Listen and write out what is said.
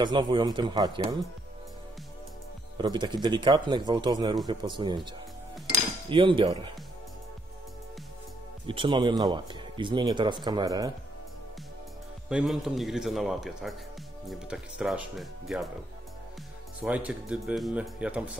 Znowu ją tym hakiem. Robi takie delikatne, gwałtowne ruchy posunięcia. I ją biorę. I trzymam ją na łapie. I zmienię teraz kamerę. No i mam tą nigricę na łapie, tak? Niby taki straszny diabeł. Słuchajcie, gdybym ja tam